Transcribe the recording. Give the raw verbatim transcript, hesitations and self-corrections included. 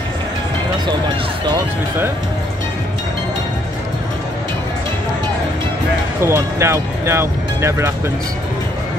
That's not a bad start, to be fair. Come on, now, now, never happens.